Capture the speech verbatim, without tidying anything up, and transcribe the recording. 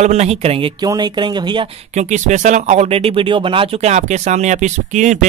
नहीं करेंगे। क्यों नहीं करेंगे भैया? क्योंकि स्पेशल हम ऑलरेडी वीडियो बना चुके हैं आपके सामने। आप स्क्रीन पे।